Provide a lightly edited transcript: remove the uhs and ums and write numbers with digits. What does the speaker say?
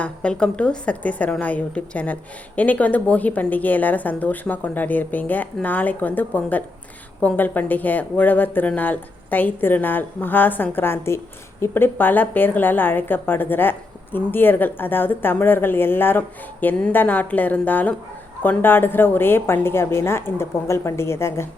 Welcome to Sakthi Saravana YouTube channel. இன்றைக்கி வந்து போகி பண்டிகை எல்லோரும் சந்தோஷமாக கொண்டாடி இருப்பீங்க. நாளைக்கு வந்து பொங்கல் பண்டிகை, உழவர் திருநாள், தை திருநாள், மகா சங்கராந்தி, இப்படி பல பேர்களால் அழைக்கப்படுகிற இந்தியர்கள், அதாவது தமிழர்கள் எல்லாரும் எந்த நாட்டில் இருந்தாலும் கொண்டாடுகிற ஒரே பண்டிகை அப்படின்னா இந்த பொங்கல் பண்டிகை தாங்க.